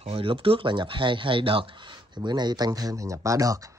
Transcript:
Hồi lúc trước là nhập hai đợt, thì bữa nay tăng thêm thì nhập 3 đợt.